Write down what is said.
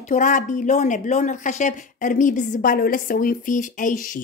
ترابي لونه بلون الخشب ارميه بالزبالة ولا تسوين فيه أي شيء.